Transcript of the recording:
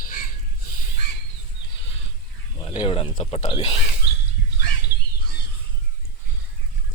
വല എവിടെ തപ്പട്ടാ ആദ്യം.